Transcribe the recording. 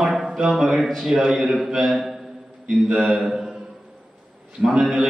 மட்டும் மகிழ்ச்சியாயிருப்பேன். இந்த மனநிலை.